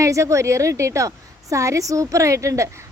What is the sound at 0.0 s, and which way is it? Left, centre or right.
A woman's voice, right.